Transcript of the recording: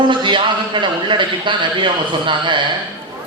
தியாகங்களை உள்ளடக்கித்தான் நபி அவங்க சொன்னாங்க.